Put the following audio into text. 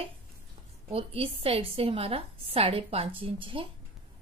और इस साइड से हमारा 5.5 इंच है।